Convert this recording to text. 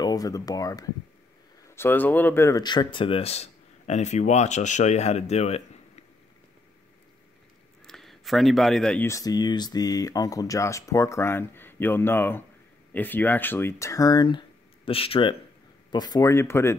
Over the barb. So there's a little bit of a trick to this, and if you watch, I'll show you how to do it. For anybody that used to use the Uncle Josh pork rind, you'll know if you actually turn the strip before you put it